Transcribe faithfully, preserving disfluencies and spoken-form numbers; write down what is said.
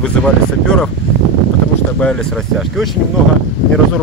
Вызывали саперов, потому что боялись растяжки. Очень много неразорванных.